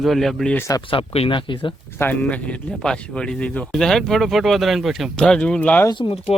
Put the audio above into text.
જો લેબડી સાફ સાફ કરી નાખી છે, સાન નહીં એટલે પાછી વળી દીધો. હેડ ફટોફટ વાદરાને પછી જેવું લાવ્યો છું હું.